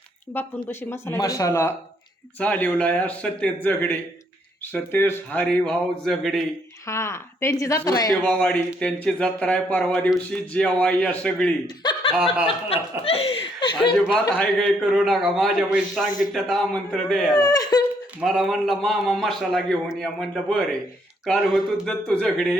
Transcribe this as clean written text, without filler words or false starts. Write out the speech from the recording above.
बापूंपाशी मसाला घेऊन. मसाला चालवला या सतेज झगडे, सतेज हरिभाऊ झगडे. हा, त्यांची जत्रा आहे. ज्योतिबावाडी त्यांची जत्रा आहे परवा दिवशी, जेवा या सगळी. हा, हा, हा. अजिबात हाय गाय करू नका. माझ्या बहीण सांगितल्यात आमंत्रण द्यायला. मला म्हणला, मामा मसाला घेऊन या. म्हणलं बरं आहे. काल होतो दत्तू झगडे.